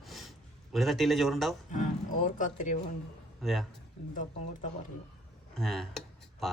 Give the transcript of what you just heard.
ഒരു തട്ടിയിലെ ചോറുണ്ടാവും. ഓർക്കത്തിരി വേണ്ടു. അതെയാ? ഇതൊപ്പം കൊടുത്താ പറയും. ആ.